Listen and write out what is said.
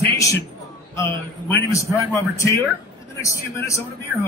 My name is Brian Robert Taylor. In the next few minutes, I'm going to be your host.